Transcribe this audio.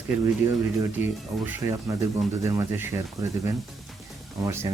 আজকের ভিডিওটি অবশ্যই আপনাদের বন্ধুদের মাঝে শেয়ার করে দেবেন। আমার চ্যানেল।